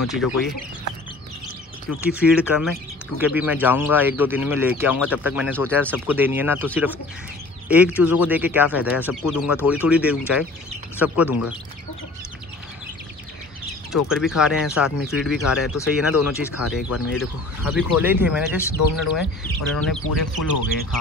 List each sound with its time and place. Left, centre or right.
0.1 s speech: centre
1.9 s speech: centre
14.0 s speech: centre
16.9 s speech: left
17.6 s speech: centre